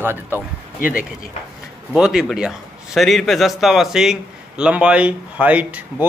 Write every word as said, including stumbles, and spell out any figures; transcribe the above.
दिखा देता हूँ। ये देखें जी, बहुत ही बढ़िया शरीर पे जचता हुआ सींग, लंबाई, हाइट बहुत।